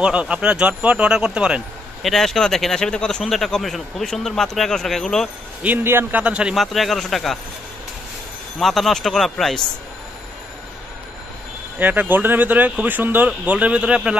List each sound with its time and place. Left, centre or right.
0.0 s speech: centre
2.0 s speech: centre
5.6 s speech: centre
6.5 s speech: centre
8.5 s speech: centre
11.8 s speech: right